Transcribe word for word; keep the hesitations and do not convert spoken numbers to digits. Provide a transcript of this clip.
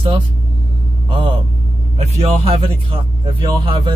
Stuff. Um, if y'all have any, if y'all have any.